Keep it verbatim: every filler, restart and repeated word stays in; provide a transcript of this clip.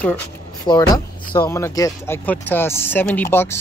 Florida. So I'm gonna get, I put uh, seventy bucks.